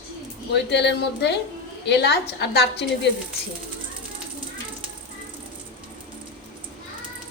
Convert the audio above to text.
ওই তেলের মধ্যে এলাচ আর দারচিনি দিয়ে দিচ্ছি।